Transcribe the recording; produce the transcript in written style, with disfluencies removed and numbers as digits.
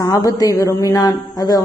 ஆபத்தை விரும்பினான். அது.